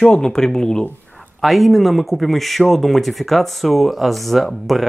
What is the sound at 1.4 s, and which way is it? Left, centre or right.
Speech, centre.